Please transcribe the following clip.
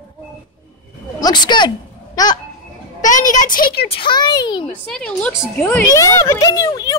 Looks good. Now, Ben, you gotta take your time. You said it looks good. Yeah, but then you